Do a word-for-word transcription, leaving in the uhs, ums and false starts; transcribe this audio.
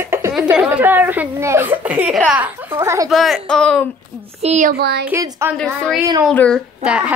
And the turtleneck. Yeah. What? But um, See you, bye. Kids under three and older that